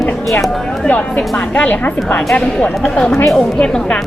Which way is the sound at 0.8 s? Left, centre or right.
Left.